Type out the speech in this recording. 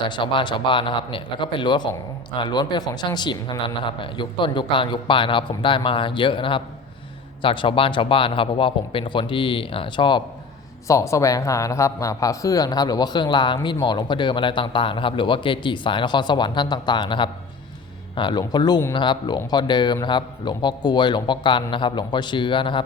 จากชาวบ้านชาวบ้านนะครับเนี่ยแล้วก็เป็นล้วนของล้วนเป็นของช่างฉิมทั้งนั้นนะครับยุคต้นยุคกลางยุคปลายนะครับ ผมได้มาเยอะนะครับ จากชาวบ้านชาวบ้านนะครับ เพราะว่าผมเป็นคนที่ชอบ เสาะแสวงหานะครับพระเครื่องนะครับ หรือว่าเครื่องรางมีดหมอหลวงพ่อเดิมอะไรต่างๆนะครับ หรือว่าเกจิสายนครสวรรค์ท่านต่างๆนะครับ หลวงพ่อลุ่งนะครับ หลวงพ่อเดิมนะครับ หลวงพ่อกลวย หลวงพ่อกันนะครับ หลวงพ่อเชื้อนะครับ